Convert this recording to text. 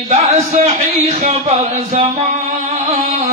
دا صحیح خبر زما.